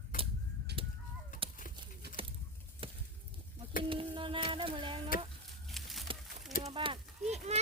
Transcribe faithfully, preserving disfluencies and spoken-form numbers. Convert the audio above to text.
มากินนอนนาได้มื้อแรงเนาะ เมื่อบ้าน